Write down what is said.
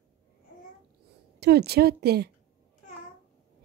तो अच्छे होते हैं।